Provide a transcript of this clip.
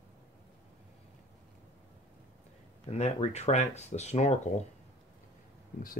And that retracts the snorkel. You can see.